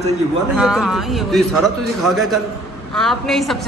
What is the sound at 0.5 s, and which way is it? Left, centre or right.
A woman's voice, centre.